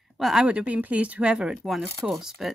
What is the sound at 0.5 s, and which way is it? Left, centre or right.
Speech, right.